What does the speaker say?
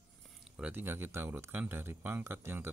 Berarti tinggal kita urutkan dari pangkat yang